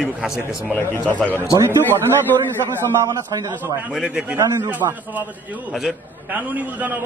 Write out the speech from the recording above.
खासै त्यसो मलाई केही चर्चा गर्नु छैन। त्यो घटना दोहोरिन सक्ने सम्भावना छैन त्यसो भए? मैले देख्दिनँ। कानुनी रूपमा। हजुर, कानुनी उल्झन।